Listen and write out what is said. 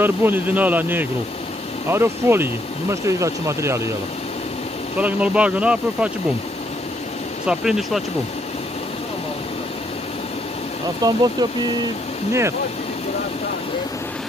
Cărbune din ăla negru. Are o folie, nu mai știu exact ce material e ăla. Și ăla când îl bagă în apă, face bum. Se aprinde și face bum. Asta am văzut eu pe net.